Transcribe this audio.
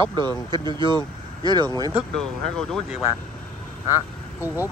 Góc đường Kinh Dương Vương với đường Nguyễn Thức Đường ha cô chú anh chị bạn. Khu phố.